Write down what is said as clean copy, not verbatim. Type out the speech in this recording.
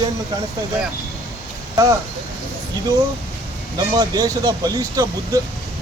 ಏನು ಕಾಣಿಸ್ತಾ ಇದೆ? ಇದು ನಮ್ಮ ದೇಶದ ಬಲಿಷ್ಠ ಬುದ್ಧ.